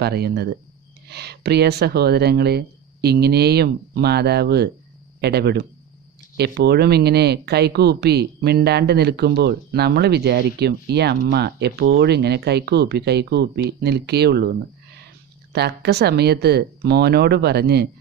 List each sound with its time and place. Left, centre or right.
0.0 s speech: right
15.5 s speech: right